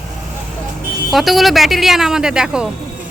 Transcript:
কতগুলো ব্যাটালিয়ান আমাদের দেখো।